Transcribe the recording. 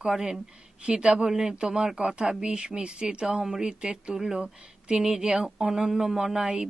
করেন। সীতা বললেন, তোমার কথা বিষ মিশ্রিত অমৃতের তুল্য। তিনি যে অনন্য মনা এই।